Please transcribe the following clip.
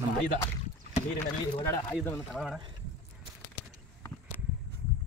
ಆಯುಧ, ನೀರಿನಲ್ಲಿ ಓಡಾಡ ಆಯುಧವನ್ನು ತಗೊಳ್ಳೋಣ.